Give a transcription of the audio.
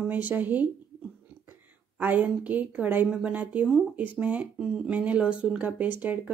हमेशा ही आयरन की कढ़ाई में बनाती हूँ। इसमें मैंने लहसुन का पेस्ट ऐड कर।